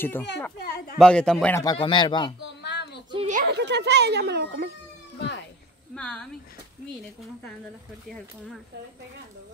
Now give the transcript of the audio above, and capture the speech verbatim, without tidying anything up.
No. Va, que están buenas para comer, va. Si vieron que están feas, ya me lo comí. Bye. Mami, mire cómo están dando las tortillas al comal.